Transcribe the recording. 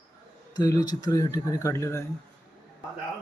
तैलचित्र या ठिकाणी काढलेलं आहे.